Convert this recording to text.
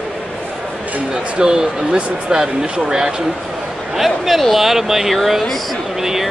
And that still elicits that initial reaction? I've met a lot of my heroes over the years.